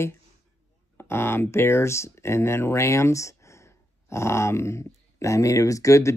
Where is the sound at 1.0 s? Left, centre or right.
Left.